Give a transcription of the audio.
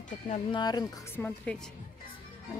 Тут надо на рынках смотреть.